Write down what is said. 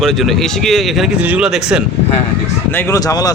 জন্য এসে কি এখানে কি জিনিসগুলো দেখছেন? হ্যাঁ, দেখছি। নাই কোনো ঝামেলা?